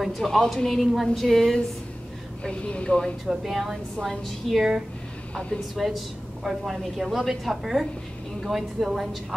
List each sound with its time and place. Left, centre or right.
0.0 s a woman's voice: centre
2.4 s speech: left
3.3 s a woman's voice: centre
5.3 s a woman's voice: centre
5.8 s a woman's voice: centre